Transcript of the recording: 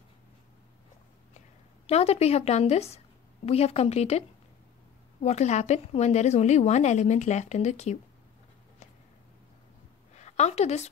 Now that we have done this, we have completed what will happen when there is only one element left in the queue. After this,